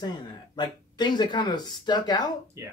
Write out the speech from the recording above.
Saying that. Like, things that kind of stuck out. Yeah.